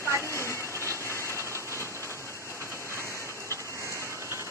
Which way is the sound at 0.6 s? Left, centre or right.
Right.